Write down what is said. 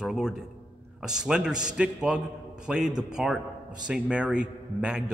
Our Lord did. A slender stick bug played the part of St. Mary Magdalene.